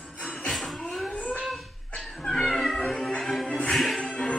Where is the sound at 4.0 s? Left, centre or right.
Left.